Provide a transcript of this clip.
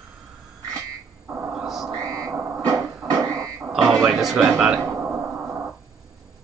Oh wait, this is gonna end badly.